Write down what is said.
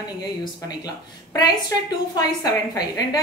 நீங்கள் யூஸ் பண்ணிக்கலாம். Price 2575.